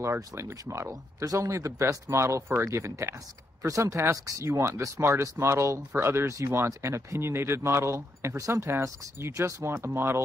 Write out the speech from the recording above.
Large language model. There's only the best model for a given task. For some tasks, you want the smartest model. For others, you want an opinionated model. And for some tasks, you just want a model.